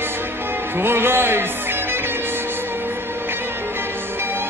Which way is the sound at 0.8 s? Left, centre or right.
Right.